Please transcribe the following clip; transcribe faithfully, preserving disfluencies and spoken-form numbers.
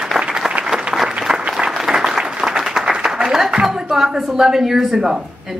I left public office eleven years ago and